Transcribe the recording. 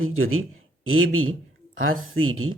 যদি AB R CD.